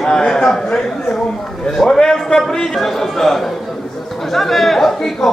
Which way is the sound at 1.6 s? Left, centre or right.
Centre.